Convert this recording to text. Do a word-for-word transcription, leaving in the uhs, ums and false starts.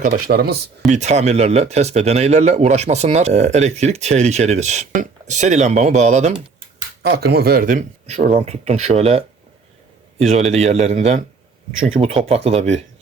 Arkadaşlarımız bir tamirlerle, test ve deneylerle uğraşmasınlar. Ee, elektrik tehlikelidir. Seri lambamı bağladım. Akımı verdim. Şuradan tuttum şöyle izoleli yerlerinden. Çünkü bu topraklı da bir